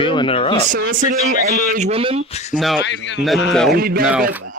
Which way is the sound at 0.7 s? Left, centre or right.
Right.